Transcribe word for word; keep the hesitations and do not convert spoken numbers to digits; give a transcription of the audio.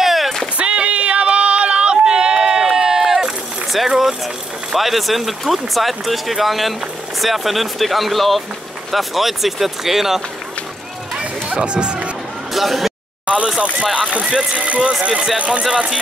Sevi, jawohl, auf geht's! Sehr gut. Beide sind mit guten Zeiten durchgegangen. Sehr vernünftig angelaufen. Da freut sich der Trainer. Das ist. Carlo ist auf zwei achtundvierzig Kurs, geht sehr konservativ.